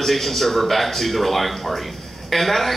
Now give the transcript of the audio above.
Server back to the relying party. And that